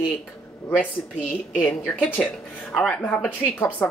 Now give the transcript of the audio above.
Cake recipe in your kitchen. All right, I have my 3 cups of